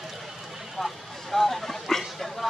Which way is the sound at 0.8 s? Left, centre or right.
Centre.